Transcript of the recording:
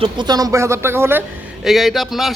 95,000 টাকা হলে এই গাড়িটা আপনার।